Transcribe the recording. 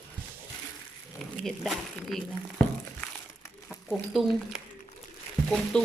เฮ็ดดาบกินเองนะ ผักกวางตุ้ง กวางตุ